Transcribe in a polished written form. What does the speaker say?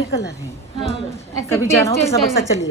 Colour है। हाँ, ऐसे कभी जाना हो तो सबक साथ चलिए।